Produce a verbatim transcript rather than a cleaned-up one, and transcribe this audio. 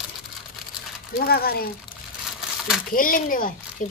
हम क्या करें, खेल लेंगे भाई।